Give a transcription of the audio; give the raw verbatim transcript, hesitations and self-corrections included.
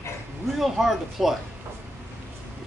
Real hard to play.